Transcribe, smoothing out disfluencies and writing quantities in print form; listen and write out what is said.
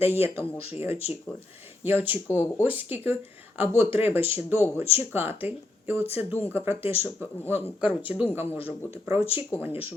Дає тому, що я очікую. Я очікував ось скільки, або треба ще довго чекати. І оце думка про те, що, коротше, думка може бути про очікування, що.